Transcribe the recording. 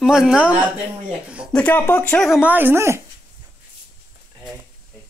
Mas não. Tem mulher que Daqui a pouco chega mais, né? É.